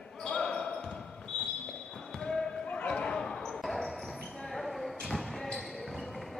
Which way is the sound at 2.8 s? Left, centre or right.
Left.